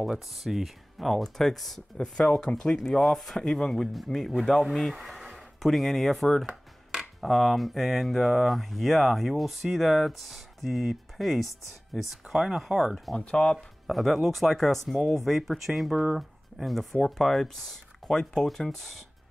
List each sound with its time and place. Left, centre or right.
0.0 s speech: centre
2.0 s speech: centre
3.0 s speech: centre
7.2 s speech: centre
13.2 s speech: left
13.9 s speech: centre
16.9 s speech: centre